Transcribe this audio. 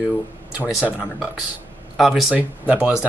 2,700 bucks. Obviously, that boils down